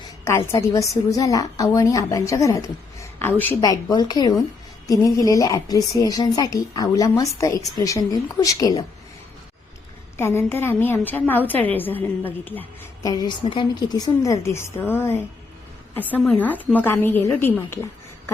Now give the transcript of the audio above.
कालचा दिवस सुरू झाला आऊ आणि आबांच्या घरातून. आऊशी बॅट बॉल खेळून तिने केलेल्या ॲप्रिसिएशनसाठी आऊला मस्त एक्सप्रेशन देऊन खुश केलं. त्यानंतर आम्ही आमच्या माऊचा ड्रेस घालून बघितला. त्या ड्रेसमध्ये आम्ही किती सुंदर दिसतोय असं म्हणत मग आम्ही गेलो डीमार्टला.